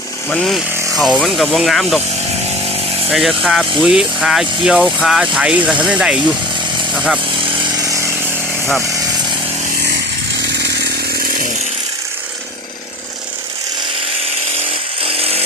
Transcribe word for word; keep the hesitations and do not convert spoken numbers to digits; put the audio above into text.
มันเข่ามันกับว่างามดอก แต่จะคาปุ๋ยคาเกียวคาไถก็ทำได้อยู่ นะครับ ครับ